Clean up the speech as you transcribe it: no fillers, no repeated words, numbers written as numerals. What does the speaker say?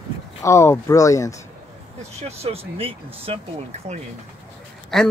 Oh, brilliant. It's just so neat and simple and clean. And